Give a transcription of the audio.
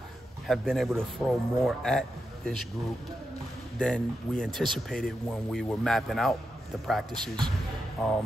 Have been able to throw more at this group than we anticipated when we were mapping out the practices.